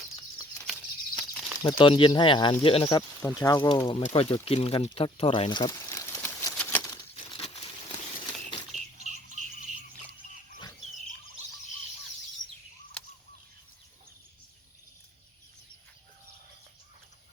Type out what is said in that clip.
เมื่อตอนเย็นให้อาหารเยอะนะครับ ตอนเช้าก็ไม่ค่อยจะกินกันสักเท่าไหร่นะครับ